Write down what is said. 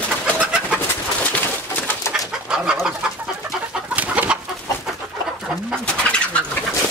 (no speech)